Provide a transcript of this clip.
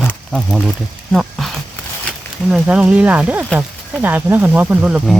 อ้าว หัวหลุดเลย เนาะ มันแม่นสาวนงลีลาเด้อจ้ะ เสียดายเพิ่นนะ คันหัวเพิ่นหลุดแล้ว แม่